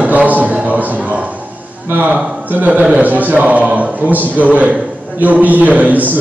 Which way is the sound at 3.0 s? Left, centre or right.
Right.